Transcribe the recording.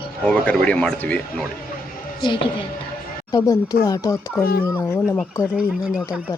ಹೋಗ್ಬೇಕಾದ್ರೆ ವಿಡಿಯೋ ಮಾಡ್ತೀವಿ ನೋಡಿ. ಹೇಗಿದೆ ಅಂತ. ಆಟೋ ಬಂತು, ಆಟೋ ಹತ್ಕೊಂಡ್ವಿ ನಾವು. ನಮ್ಮ ಅಕ್ಕರು ಇನ್ನೊಂದು ಆಟೋಲ್ಲಿ.